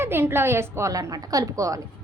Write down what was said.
దీంట్లో వేసుకోవాలన్నమాట, కలుపుకోవాలి.